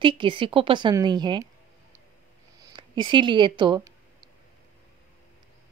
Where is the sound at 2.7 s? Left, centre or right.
Centre.